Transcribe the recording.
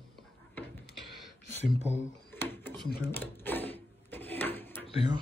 Simple, something there.